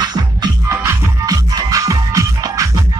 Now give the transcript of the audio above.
(no speech)